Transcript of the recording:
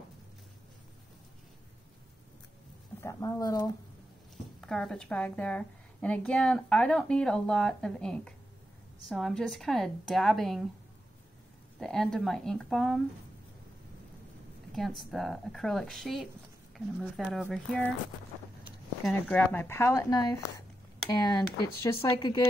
I've got my little garbage bag there. And again, I don't need a lot of ink. So I'm just kind of dabbing the end of my ink bomb against the acrylic sheet. I'm gonna move that over here. I'm gonna grab my palette knife, and it's just like a good